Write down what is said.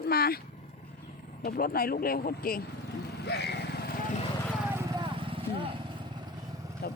มา หลบรถหน่อยลูกเร็วคนเก่ง หลบ